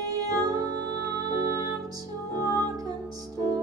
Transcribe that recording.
Arm to walk and stone.